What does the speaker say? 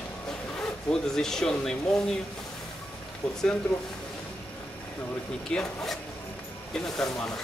Водозащищенные молнии по центру, на воротнике и на карманах.